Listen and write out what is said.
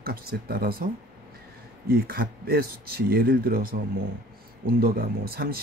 값에 따라서 이 값의 수치, 예를 들어서 뭐 온도가 뭐